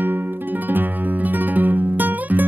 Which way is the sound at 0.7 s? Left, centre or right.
Right.